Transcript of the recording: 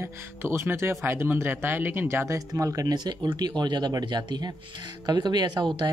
तो उसमें तो यह फ़ायदेमंद रहता है, लेकिन ज़्यादा इस्तेमाल करने से उल्टी और ज़्यादा बढ़ जाती है। कभी कभी ऐसा होता है।